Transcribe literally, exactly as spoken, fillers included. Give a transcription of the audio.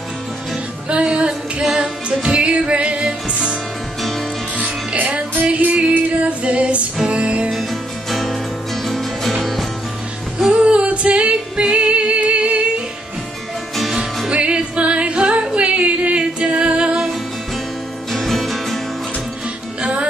My unkempt appearance and the heat of this fire. Who'll take me with my heart weighted down? Not